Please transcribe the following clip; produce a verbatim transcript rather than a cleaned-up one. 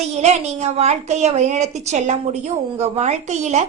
நீங்க வாழ்க்கையை வழிநடத்தி செல்ல முடியும். உங்க வாழ்க்கையில.